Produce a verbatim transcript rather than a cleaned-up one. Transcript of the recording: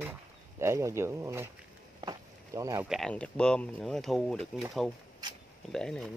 Để vào dưỡng luôn nè. Chỗ nào cạn chắc bơm nữa thu được nhiêu thu. Cái bể này.